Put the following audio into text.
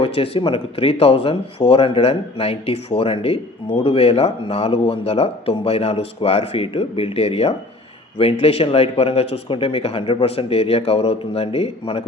వచ్చేసి మనకు 3494 అండి. 3494 square feet built area. Ventilation, light పరంగా చూసుకుంటే మీకు 100% ఏరియా కవర్ అవుతుందండి. మనకు.